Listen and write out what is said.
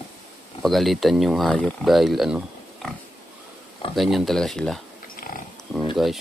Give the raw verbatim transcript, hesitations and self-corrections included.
Pagalitan yung hayop dahil ano, ganyan talaga sila. Mm, guys.